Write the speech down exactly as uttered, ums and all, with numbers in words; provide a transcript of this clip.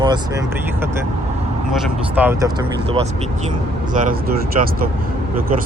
Самим приїхати. Можемо доставити автомобіль до вас під дім. Зараз дуже часто використовують.